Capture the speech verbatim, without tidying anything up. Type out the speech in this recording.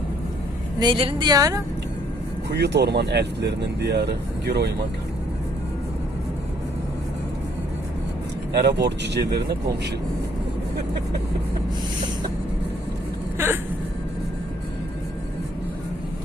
Neylerin diyarı? Kuyut orman elflerinin diyarı. Güroymak. Erebor cücelerine komşu.